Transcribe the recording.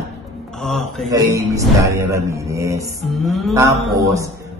Kay Miss Dalia Ramirez. Tapos,